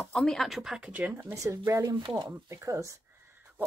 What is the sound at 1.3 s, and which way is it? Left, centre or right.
Speech, right.